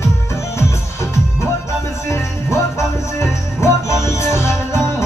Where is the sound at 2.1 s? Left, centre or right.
Left.